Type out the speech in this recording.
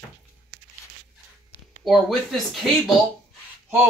Or with this cable,